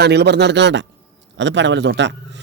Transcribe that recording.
പറഞ്ഞ നടക്കണ അത് പടവല തോട്ടാ.